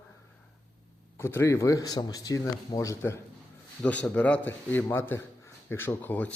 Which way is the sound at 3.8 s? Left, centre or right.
Centre.